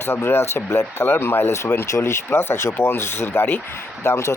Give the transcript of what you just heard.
Update আছে, black colour, mileage পাবেন 40 plus, 150 সিসির গাড়ি, দাম।